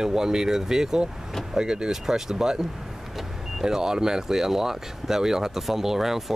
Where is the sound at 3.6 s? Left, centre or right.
Right.